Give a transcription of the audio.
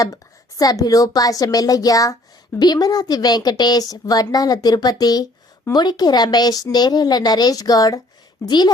సభ్యులు పాశమెల్లయ్య, భీమనాథి వెంకటేష్, వడ్నాల తిరుపతి, ముడికి రమేష్, నేరేళ్ల నరేష్ గౌడ్, జీల.